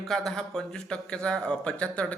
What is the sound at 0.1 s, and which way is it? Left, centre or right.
Speech, centre.